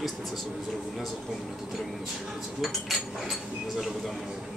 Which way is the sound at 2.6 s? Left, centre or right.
Centre.